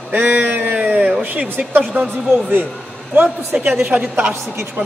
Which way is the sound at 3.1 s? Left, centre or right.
Right.